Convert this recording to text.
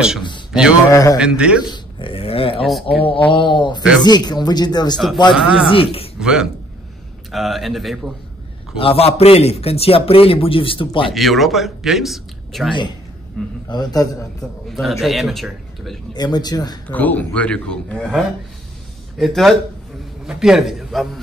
You indeed? О, physique, он будет выступать physique. When? End of April. Cool. А в апреле, в конце апреля будет выступать. Europa Games? Trying. Не. The amateur division. Amateur. Cool, very cool. Ага. Это первый.